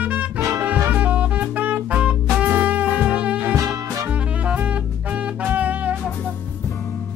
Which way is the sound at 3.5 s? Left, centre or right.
Right.